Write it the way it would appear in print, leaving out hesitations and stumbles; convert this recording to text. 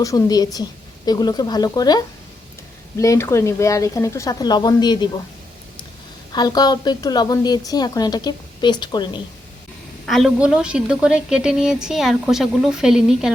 রসুন দিয়েছি। তো এগুলোকে ভালো করে ব্লেন্ড করে নিবে। আর এখানে একটু সাথে লবণ দিয়ে দিব, হালকা অল্প একটু লবণ দিয়েছি। এখন এটাকে পেস্ট করে নিই। আলুগুলো সিদ্ধ করে কেটে নিয়েছি আর খোসাগুলো ফেলিনি, কেন।